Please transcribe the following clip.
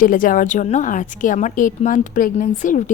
যাওয়ার জন্য। আজকে আমার 8 মান্থ প্রেগনেন্সি।